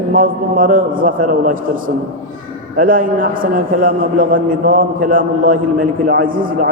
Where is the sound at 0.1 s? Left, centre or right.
Right.